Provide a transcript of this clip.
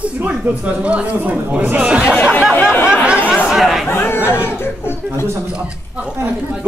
すごい。お疲れ様でございます。あ、どうしたどうした。あ、